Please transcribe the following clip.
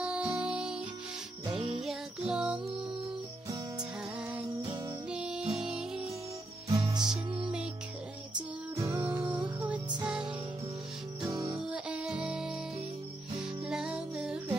ไม่อยากหลง ทางอย่างนี้ ฉันไม่เคยจะรู้หัวใจ ตัวเอง แล้วเมื่อไห